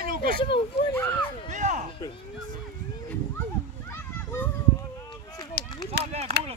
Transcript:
Lukas. Videre. Sådan der, gutter.